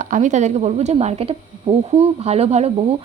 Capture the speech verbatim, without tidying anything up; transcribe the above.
আমি তাদেরকে বলবো যে মার্কেটে বহু ভালো ভালো বহু।